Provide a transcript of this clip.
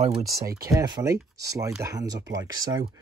I would say carefully slide the hands up like so.